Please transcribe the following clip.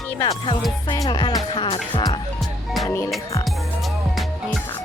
มีแบบทั้งบุฟเฟ่ต์ทั้ง à la carte ค่ะร้านนี้เลยค่ะ นี่ค่ะ